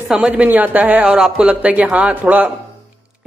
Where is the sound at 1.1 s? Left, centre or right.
Centre.